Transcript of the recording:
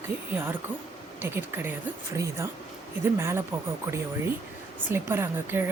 யாருக்கும் டிக்கெட் கிடையாது, ஃப்ரீ தான். இது மேலே போகக்கூடிய வழி. ஸ்லிப்பர் அங்கே கீழே.